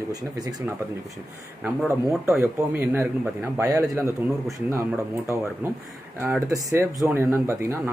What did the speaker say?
Question, ஃபிசிக்ஸில் 45 question. நம்மளோட Moto எப்போவுமே என்ன இருக்குன்னு பார்த்தீங்கன்னா பயாலஜியில் அந்த 90 கொஷின் தான் நம்மளோட மோட்டோவாக இருக்கணும். அடுத்த சேஃப் ஜோன் என்னன்னு பார்த்தீங்கன்னா.